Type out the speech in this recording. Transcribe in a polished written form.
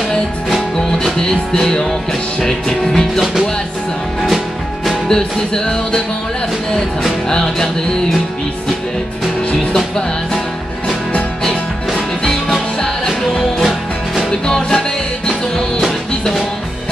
Qu'on détestait en cachette, et puis l'angoisse de ces heures devant la fenêtre à regarder une bicyclette juste en face. Et le dimanche à l'aplomb de quand j'avais 10 ans, 10 ans.